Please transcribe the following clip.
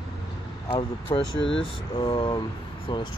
Out of the pressure of this. So let's